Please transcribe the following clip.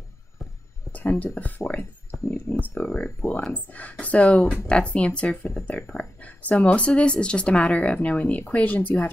10 to the fourth newtons over coulombs. So that's the answer for the third part. So most of this is just a matter of knowing the equations. You have